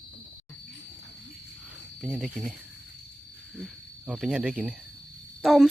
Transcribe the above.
ไปยังได้กินนี่ เอาไปยังได้กินนี่ ต้ม